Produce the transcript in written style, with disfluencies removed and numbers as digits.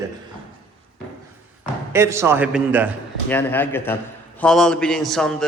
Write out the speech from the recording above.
Ev sahibində, yəni həqiqətən halal bir insandır.